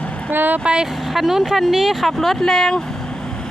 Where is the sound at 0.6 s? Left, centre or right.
Right.